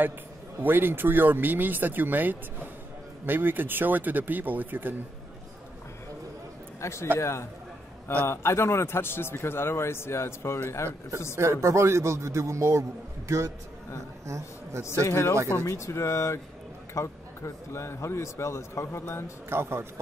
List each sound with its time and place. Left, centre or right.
0.6 s speech: right
6.8 s a man's voice: left
11.3 s a man's voice: right
14.2 s a man's voice: right
14.9 s a man's voice: left
19.5 s a man's voice: right